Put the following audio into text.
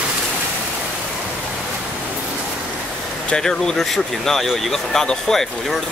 在这儿录制视频呢，有一个很大的坏处，就是。